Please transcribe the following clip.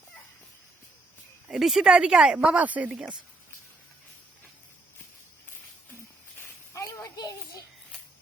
ঋষিতা এদিকে আয়, বাবা আছে এদিকে আসো। আমি।